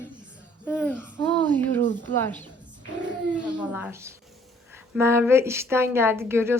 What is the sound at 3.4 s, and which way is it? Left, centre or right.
A woman's voice, centre.